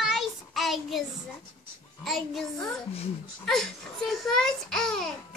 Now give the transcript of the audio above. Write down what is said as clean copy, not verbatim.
Surprise eggs. Eggs. Surprise egg.